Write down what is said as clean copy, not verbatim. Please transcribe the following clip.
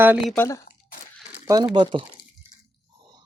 Tali pala. Paano ba to?